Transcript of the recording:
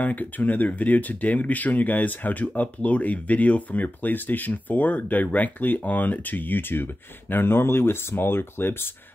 Back to another video. Today I'm going to be showing you guys how to upload a video from your PlayStation 4 directly onto YouTube. Now normally with smaller clips,